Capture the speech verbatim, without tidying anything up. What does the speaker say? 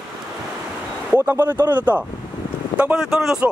오, 땅바닥에 떨어졌다. 땅바닥에 떨어졌어.